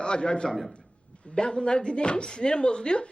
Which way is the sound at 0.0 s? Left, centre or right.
Left.